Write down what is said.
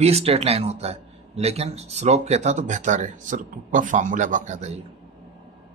भी straight line होता है, लेकिन स्लोप कहता तो बेहतर है। स्लोप का फार्मूला बाकायदा ये।